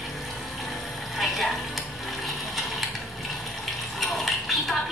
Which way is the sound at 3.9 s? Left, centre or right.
Centre.